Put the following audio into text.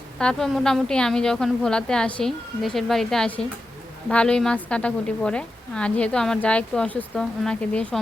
তারপর মোটামুটি আমি যখন ভোলাতে আসি, দেশের বাড়িতে আসি, ভালোই মাছ কাটাকুটি পড়ে। আর যেহেতু আমার যা একটু অসুস্থ, ওনাকে দিয়ে।